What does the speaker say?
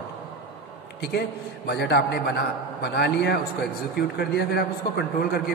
ठीक है, बजट आपने बना लिया, उसको एग्जीक्यूट कर दिया, फिर आप उसको कंट्रोल करके।